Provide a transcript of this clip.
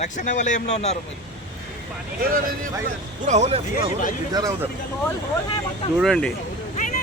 రక్షణ వలయంలో ఉన్నారు మీరు. చూడండి.